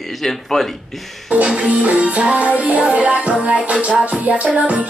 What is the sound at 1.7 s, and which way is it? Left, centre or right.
Music, right.